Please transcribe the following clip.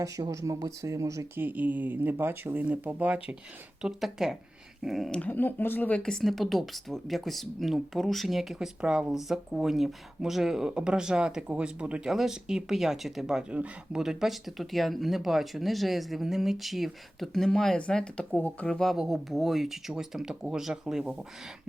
Кращого ж, мабуть, в своєму житті і не бачили, і не побачать. Тут таке, ну, можливо, якесь неподобство, якось, ну, порушення якихось правил, законів, може, ображати когось будуть, але ж і пиячити будуть. Бачите, тут я не бачу ні жезлів, ні мечів, тут немає, знаєте, такого кривавого бою чи чогось там такого жахливого.